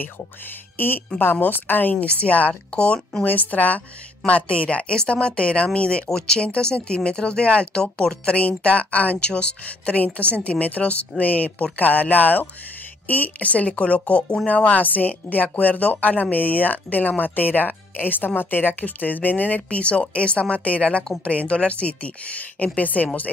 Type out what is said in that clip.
Y vamos a iniciar con nuestra matera. Esta matera mide 80 centímetros de alto por 30 anchos, 30 centímetros por cada lado, y se le colocó una base de acuerdo a la medida de la matera. Esta matera que ustedes ven en el piso, esta matera la compré en Dollar City. Empecemos.